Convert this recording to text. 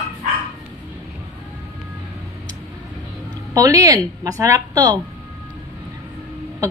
Pauline, masarap to.